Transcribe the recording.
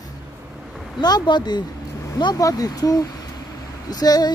Nobody too say.